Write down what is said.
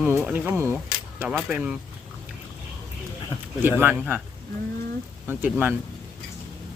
หมู อันนี้ก็หมู แต่ว่าเป็น ติดมันค่ะ มันติดมัน